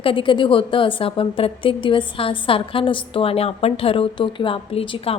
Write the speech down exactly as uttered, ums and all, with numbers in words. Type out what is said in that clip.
कधी कधी होतं असं, आपण प्रत्येक दिवस हा सारखा नसतो आणि आपण ठरवतो किंवा आपली जी काम.